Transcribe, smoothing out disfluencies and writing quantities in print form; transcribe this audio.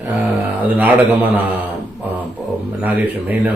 அது நாடகமாக நான் நாகேஷ் மெயினாக.